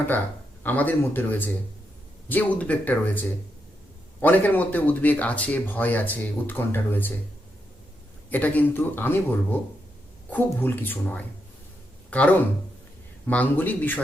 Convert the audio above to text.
আমাদের মধ্যে রয়েছে, যে উদ্বেগটা রয়েছে, অনেকের মধ্যে উদ্বেগ আছে, ভয় আছে, উৎকণ্ঠা রয়েছে, এটা কিন্তু আমি বলবো খুব ভুল কিছু নয়। কারণ মাঙ্গলিক বিষয়।